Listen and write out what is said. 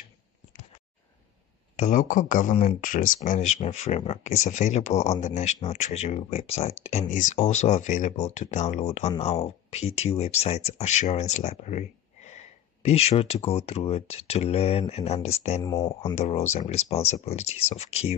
The Local Government Risk Management Framework is available on the National Treasury website and is also available to download on our PT website's Assurance Library. Be sure to go through it to learn and understand more on the roles and responsibilities of key